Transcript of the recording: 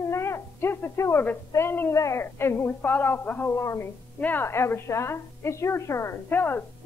That? Just the two of us standing there, and we fought off the whole army. Now, Abishai, it's your turn. Tell us,